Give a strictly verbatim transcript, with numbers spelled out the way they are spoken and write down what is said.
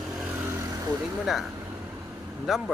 Kunin mo na. Number